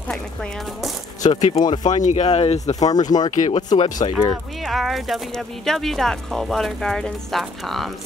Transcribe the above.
Technically animals. So if people want to find you guys, the farmer's market, what's the website here? We are www.coldwatergardens.com.